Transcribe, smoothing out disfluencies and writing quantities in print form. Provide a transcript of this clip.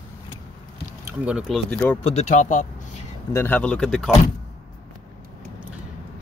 I'm going to close the door, put the top up, and then have a look at the car.